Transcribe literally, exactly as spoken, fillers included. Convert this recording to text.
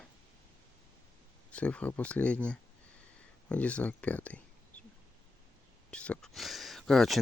Цифра последня. Вроде сорок п'ятий. Чи сорок. Короче,